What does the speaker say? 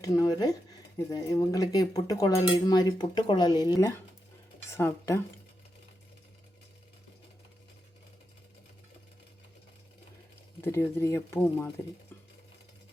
ஒரு இது இவங்களுக்கு புட்டுக்குழல், இது மாதிரி புட்டுக்குழல் இல்லை சாப்பிட்டா உதிரி உதிரிய பூ மாதிரி.